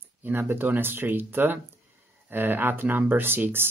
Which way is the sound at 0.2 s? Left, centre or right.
Right.